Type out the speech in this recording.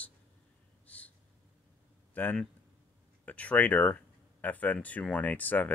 Then a trader, FN2187.